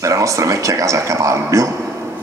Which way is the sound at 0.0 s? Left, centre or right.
Right.